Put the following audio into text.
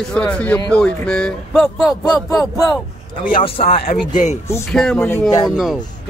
Sucks to your boy, man. Bo, bo, bo, bo, bo. And we outside every day. Who camera you on, though?